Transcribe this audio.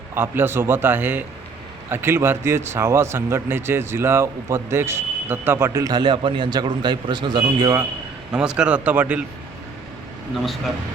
आपल्यासोबत आहे अखिल भारतीय छावा संघटनेचे जिल्हा उपाध्यक्ष दत्ता पाटील ठाले. आपण यांच्याकडून काही प्रश्न जाणून घेवा. नमस्कार दत्ता पाटील. नमस्कार.